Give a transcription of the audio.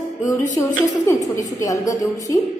एवढीशी एवढीशी असतात की नाही, छोटी छोटी अलगद एवढीशी.